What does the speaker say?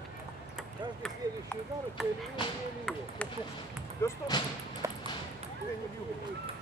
Каждый следующий удар у тебя левее, левее, левее. Да стоп! Я не бью.